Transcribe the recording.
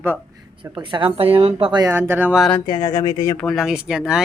Po. So pag sa company naman po kayo, under ng warranty, ang gagamitin nyo pong langis dyan ay